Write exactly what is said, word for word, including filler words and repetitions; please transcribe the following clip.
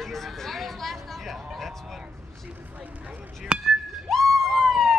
Yeah, that's what. She was like, Cheer.